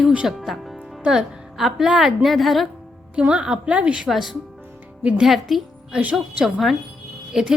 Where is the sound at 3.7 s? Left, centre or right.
Right.